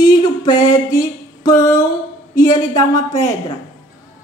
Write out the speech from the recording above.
Filho pede pão e ele dá uma pedra?